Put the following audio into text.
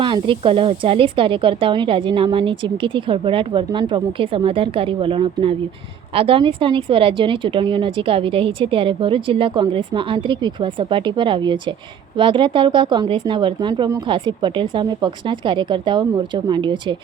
આંતરિક કલહ, 40 કાર્યકર્તાઓની રાજીનામાની ચીમકીથી ખળભળાટ, વર્તમાન પ્રમુખે સમાધાનકારી વલણ અપનાવ્યું. આગામી સ્થાનિક સ્વરાજ્યની ચૂંટણીઓ નજીક આવી રહી છે ત્યારે ભરૂચ જિલ્લા કોંગ્રેસમાં આંતરિક વિખવાદ સપાટી પર આવ્યો છે. વાગરા તાલુકા કોંગ્રેસના વર્તમાન પ્રમુખ આસિફ પટેલ સામે પક્ષના જ કાર્યકર્તાઓએ મોરચો માંડ્યો છે.